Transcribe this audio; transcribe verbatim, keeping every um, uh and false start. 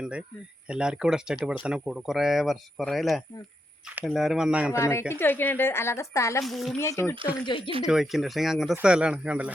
ഉണ്ട്. എല്ലാവർക്കും ഇവിടെ ഇഷ്ടമായിട്ട് ഇവിടെ തന്നെ കൂടും. കുറേ വർഷം, കുറേ അല്ലേ? ഉം. എല്ലാവരും വന്നാൽ അങ്ങനെ തന്നെ വാടകയ്ക്ക് ചോദിക്കുന്നുണ്ട്, അല്ലാതെ സ്ഥലം ഭൂമിയായിട്ട് കിട്ടുമെന്ന് ചോദിക്കുന്നുണ്ട്. ചോദിക്കുന്നുണ്ട്. പക്ഷേ അങ്ങനത്തെ സ്ഥലമാണ്, കണ്ടല്ലേ.